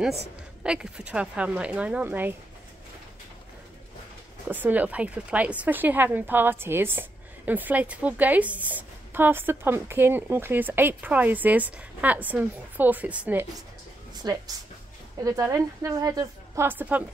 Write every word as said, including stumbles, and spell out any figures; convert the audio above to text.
They're good for twelve pounds ninety-nine, aren't they? Got some little paper plates, especially having parties. Inflatable ghosts. Pass the Pumpkin includes eight prizes, hats and forfeit snips, slips. There you go, darling. Never heard of Pass the Pumpkin?